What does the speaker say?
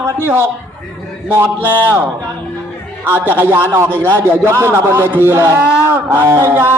วันที่ 6 หมดแล้ว เอาจักรยานออกอีกแล้ว เดี๋ยวยกขึ้นมาบนเวทีเลย แล้วจักรยา